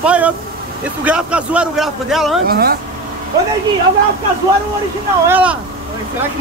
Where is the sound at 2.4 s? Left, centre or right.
Right.